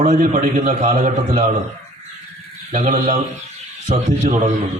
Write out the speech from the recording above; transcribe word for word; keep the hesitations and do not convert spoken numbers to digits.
കോളേജിൽ പഠിക്കുന്ന കാലഘട്ടത്തിലാണ് ഞങ്ങളെല്ലാം ശ്രദ്ധിച്ചു തുടങ്ങുന്നത്.